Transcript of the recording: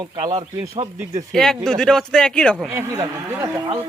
Colour print সব দিক দিয়ে same, এক দুইটা বাচ্চা তো একই রকম। একই রকম, ঠিক আছে। হালকা।